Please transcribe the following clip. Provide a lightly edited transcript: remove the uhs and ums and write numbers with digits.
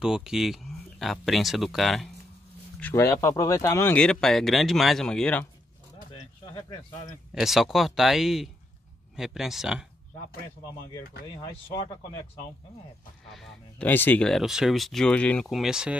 Tô aqui a prensa do cara. Acho que vai dar pra aproveitar a mangueira, pai. É grande demais a mangueira, ó. Tá bem, só reprensar, né? É só cortar e reprensar. Já prensa uma mangueira por aí, aí sorta a conexão. É pra acabar mesmo. Então é isso aí, galera. O serviço de hoje aí no começo é